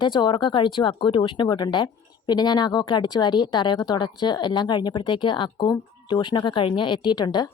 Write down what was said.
ചോറൊക്കെ കഴിച്ചു. അക്കു ട്യൂഷന് പോയിട്ടുണ്ട്. പിന്നെ ഞാൻ അകമൊക്കെ അടിച്ചു വാരി തറയൊക്കെ തുടച്ച് എല്ലാം കഴിഞ്ഞപ്പോഴത്തേക്ക് അക്കുവും ട്യൂഷനൊക്കെ കഴിഞ്ഞ് എത്തിയിട്ടുണ്ട്.